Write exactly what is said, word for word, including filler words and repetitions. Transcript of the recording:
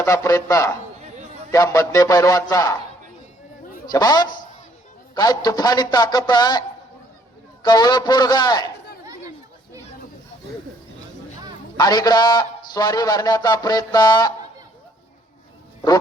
प्रयत्न त्या मधने पैलवानचा. शबास, काय तुफानी ताकद आहे, कवळ पोरग आहे. आणि इकडं स्वारी भरण्याचा प्रयत्न.